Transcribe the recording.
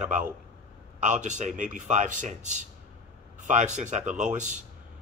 About, I'll just say maybe 5 cents. 5 cents at the lowest.